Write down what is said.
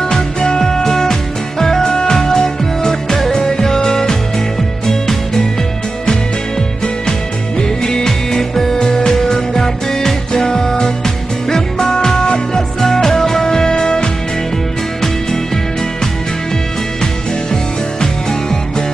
(no speech)